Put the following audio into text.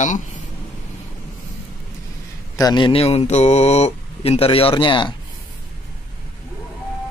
Dan ini untuk interiornya.